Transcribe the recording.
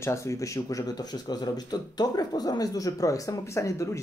Czasu i wysiłku, żeby to wszystko zrobić. To wbrew pozorom jest duży projekt. Samo pisanie do ludzi.